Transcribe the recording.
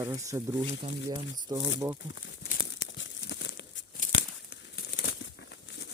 Зараз ще друге там є з того боку.